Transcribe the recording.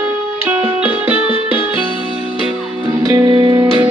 (no speech)